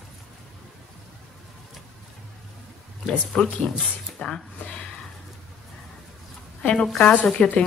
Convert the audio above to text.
10 por 15, tá? Aí, no caso, aqui eu tenho